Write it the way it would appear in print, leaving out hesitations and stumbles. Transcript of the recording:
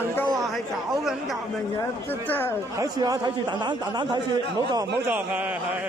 能夠話係搞緊革命嘅，即係。睇住啊！睇住蛋蛋蛋蛋睇住，唔好撞唔好撞，係係。